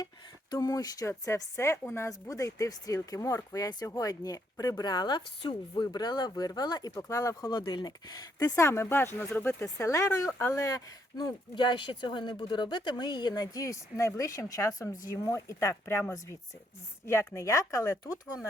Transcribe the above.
Тому що це все у нас буде йти в стрілки. Моркву я сьогодні прибрала, всю вибрала, вирвала і поклала в холодильник. Те саме бажано зробити селерою, але, ну, я ще цього не буду робити. Ми її, надіюсь, найближчим часом з'їмо і так прямо звідси. Як не як, але тут вона.